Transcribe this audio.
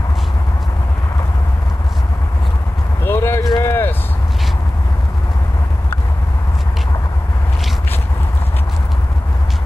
Blow it out your ass.